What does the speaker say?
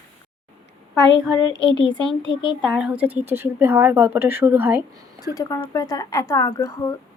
বাড়িঘরের এই ডিজাইন থেকেই তার হচ্ছে চিত্রশিল্পী হওয়ার গল্পটা শুরু হয়। চিত্রকর্মের উপরে তার এত আগ্রহ।